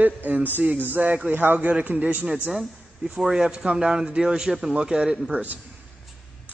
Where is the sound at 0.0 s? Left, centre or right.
Right.